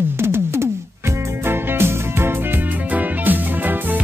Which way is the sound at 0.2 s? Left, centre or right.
Right.